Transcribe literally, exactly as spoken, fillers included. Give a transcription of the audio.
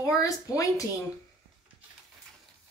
Four is pointing.